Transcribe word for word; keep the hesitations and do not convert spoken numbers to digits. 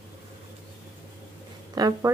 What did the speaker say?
তারপর।